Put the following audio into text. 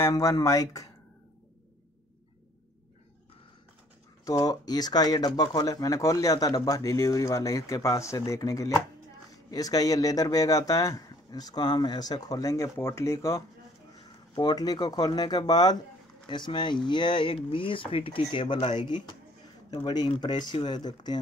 M1 mic. तो इसका ये डब्बा खोले, मैंने खोल लिया था डब्बा डिलीवरी वाले के पास से देखने के लिए। इसका ये लेदर बैग आता है, इसको हम ऐसे खोलेंगे पोटली को। पोटली को खोलने के बाद इसमें ये एक 20 फीट की केबल आएगी, तो बड़ी इम्प्रेसिव है, देखते हैं।